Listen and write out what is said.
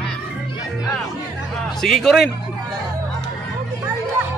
Sige, Corinth.